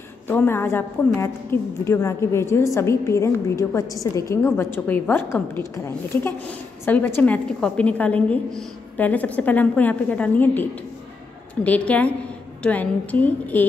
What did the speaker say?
तो मैं आज आपको मैथ की वीडियो बना के भेज रही हूँ। सभी पेरेंट्स वीडियो को अच्छे से देखेंगे और बच्चों को ये वर्क कंप्लीट कराएंगे, ठीक है। सभी बच्चे मैथ की कॉपी निकालेंगे। सबसे पहले हमको यहाँ पे क्या डालनी है, डेट। डेट क्या है, 28।